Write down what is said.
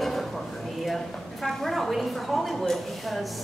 For corporate media. In fact, we're not waiting for Hollywood because